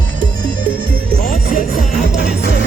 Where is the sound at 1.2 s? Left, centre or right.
Left.